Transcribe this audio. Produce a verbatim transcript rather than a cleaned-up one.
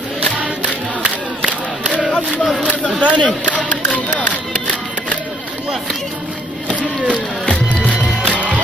ثاني.